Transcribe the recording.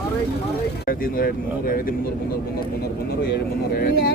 1300 300 7300 300 300 300 300 7 300 7.